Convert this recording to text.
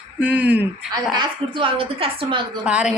அது காசு கொடுத்து வாங்குறதுக்கு கஷ்டமா இருக்குது. பாருங்க.